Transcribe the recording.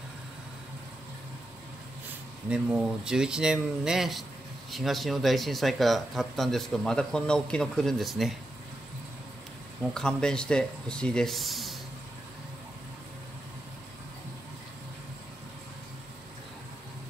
ね、もう11年ね、東日本大震災から経ったんですけど、まだこんな大きいの来るんですね。もう勘弁してほしいです。